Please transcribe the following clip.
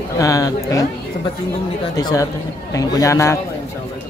Pengen Sempat singgung nih tadi. Di saat pengen punya anak. Insya Allah itu.